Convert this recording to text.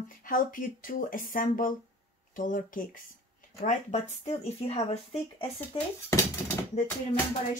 help you to assemble taller cakes, right? But still, if you have a thick acetate that you remember I